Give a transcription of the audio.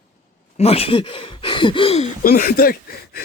Макс, воно так.